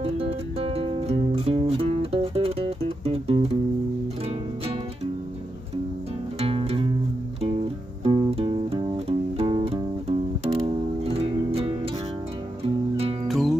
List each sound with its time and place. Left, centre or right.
0.0 s music: right
6.4 s music: right
8.0 s music: right
13.3 s music: centre